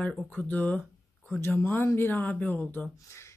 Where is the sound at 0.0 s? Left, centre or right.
Left.